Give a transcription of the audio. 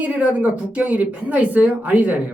일이라든가 국경일이 맨날 있어요? 아니잖아요.